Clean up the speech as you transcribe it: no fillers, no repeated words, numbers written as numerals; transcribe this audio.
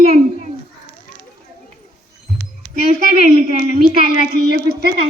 नमस्कार बालमित्रांनो, मी काल वाचलेलं पुस्तक आहे.